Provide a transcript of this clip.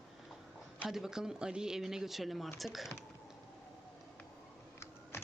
Hadi bakalım Ali'yi evine götürelim artık.